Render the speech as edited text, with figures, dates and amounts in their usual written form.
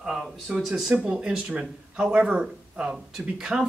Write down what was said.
So it's a simple instrument. However, to be confident